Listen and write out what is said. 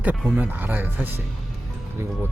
보면 알아요, 사실. 그리고 뭐.